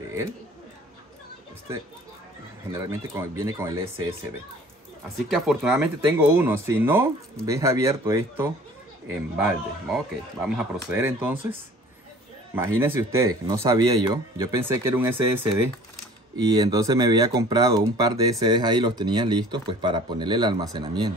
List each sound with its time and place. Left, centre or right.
2.7 s speech: centre
5.3 s speech: centre
12.5 s speech: centre